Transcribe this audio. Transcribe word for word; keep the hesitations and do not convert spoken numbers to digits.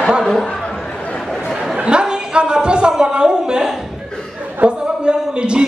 Bado. Nani ana pesa mwanaume? Kwa sababu yangu ni.